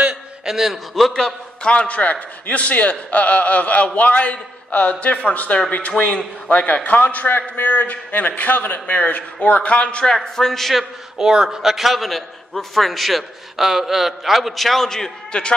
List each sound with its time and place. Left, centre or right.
0.5 s a man's voice: centre
0.9 s a man's voice: centre
1.2 s a man's voice: left
10.1 s a man's voice: centre
10.8 s a man's voice: centre